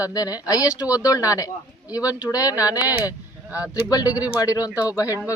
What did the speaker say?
ತಂದೆನೆ. Highest ಓದೋಳು ನಾನೇ. Even today ನಾನೇ triple degree ಮಾಡಿರುವಂಥ ಒಬ್ಬ ಹೆಣ್ಮಗಳು.